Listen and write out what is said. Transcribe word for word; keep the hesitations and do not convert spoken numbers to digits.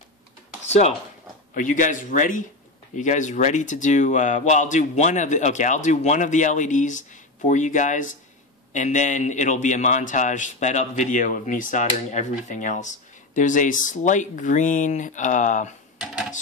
So, are you guys ready? Are you guys ready to do, uh, well, I'll do one of the, okay, I'll do one of the L E Ds for you guys, and then it'll be a montage sped up video of me soldering everything else. There's a slight green, uh,